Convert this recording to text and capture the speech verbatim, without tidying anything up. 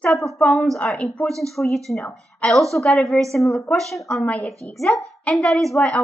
Type of problems are important for you to know. I also got a very similar question on my F E exam, and that is why I